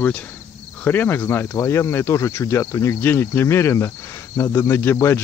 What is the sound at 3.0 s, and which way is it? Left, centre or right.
Speech, left.